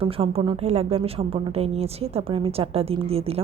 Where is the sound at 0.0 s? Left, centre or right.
Right.